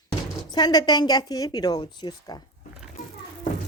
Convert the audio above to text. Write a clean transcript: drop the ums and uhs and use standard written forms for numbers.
Sən də dən gətir bir ovuc Yuska.